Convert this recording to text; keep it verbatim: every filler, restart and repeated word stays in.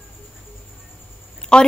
और।